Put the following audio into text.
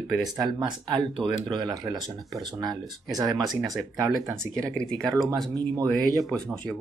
Pedestal más alto dentro de las relaciones personales. Es además inaceptable tan siquiera criticar lo más mínimo de ella, pues nos llevó